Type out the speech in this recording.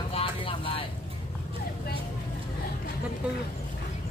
Ra đi làm lại. Cân tư.